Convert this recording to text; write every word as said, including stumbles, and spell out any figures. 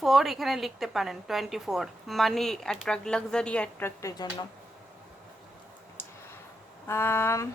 Four এখানে লিখতে পারেন, twenty four, money attract, luxury অ্যাট্রাক্টের জন্য।